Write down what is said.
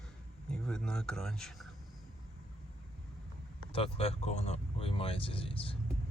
І видно екранчик. Так легко воно виймається звідси.